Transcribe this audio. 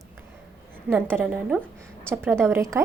ನಂತರ ನಾನು ಚಪ್ರದ ಅವರೆಕಾಯಿ.